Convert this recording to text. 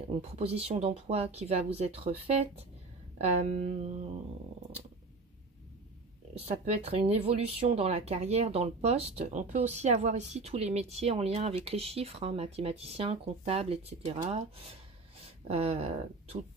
Une proposition d'emploi qui va vous être faite. Ça peut être une évolution dans la carrière, dans le poste. On peut aussi avoir ici tous les métiers en lien avec les chiffres, hein, mathématiciens, comptables, etc.